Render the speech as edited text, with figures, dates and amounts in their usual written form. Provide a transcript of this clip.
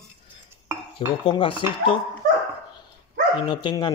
Que vos pongas esto y no tenga.